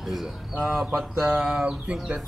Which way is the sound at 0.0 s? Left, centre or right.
Centre.